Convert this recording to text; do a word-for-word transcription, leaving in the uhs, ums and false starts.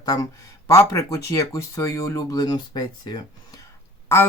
Там паприку чи якусь свою улюблену спецію.